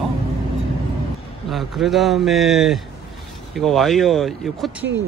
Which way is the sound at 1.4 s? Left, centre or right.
Centre.